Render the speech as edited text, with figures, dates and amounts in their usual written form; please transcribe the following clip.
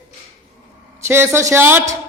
666।